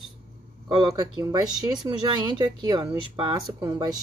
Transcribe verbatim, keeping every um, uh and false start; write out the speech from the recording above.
Coloco aqui um baixíssimo, já entro aqui, ó, no espaço com um baixíssimo.